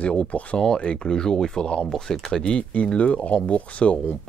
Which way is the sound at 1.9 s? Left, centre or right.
Centre.